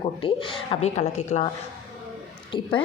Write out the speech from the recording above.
கொட்டி அப்படியே கலக்கிக்கலாம். இப்போ.